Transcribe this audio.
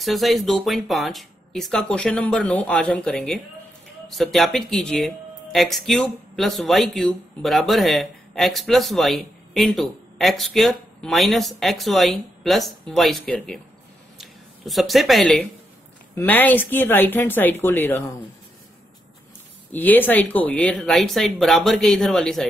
Exercise 2.5 इसका question number 9 आज हम करेंगे। सत्यापित कीजिए x cube plus y cube बराबर है x plus y into x square minus x y plus y square के। तो सबसे पहले मैं इसकी right hand side को ले रहा हूं, ये साइड को, ये राइट साइड बराबर के इधर वाली साइड।